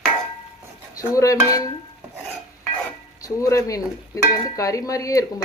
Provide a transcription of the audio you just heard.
சூரை மீன், சூரை மீன் இது வந்து கறி மாதிரியே இருக்கும்.